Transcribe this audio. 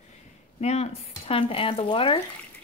Now it's time to add the water.